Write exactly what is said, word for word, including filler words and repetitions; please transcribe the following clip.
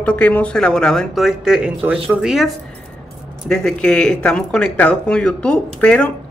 Que hemos elaborado en todo este, en todos estos días, desde que estamos conectados con YouTube, pero